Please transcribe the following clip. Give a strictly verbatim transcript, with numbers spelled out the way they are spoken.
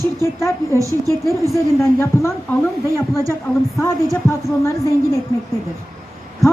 Şirketler, şirketleri üzerinden yapılan alım ve yapılacak alım sadece patronları zengin etmektedir.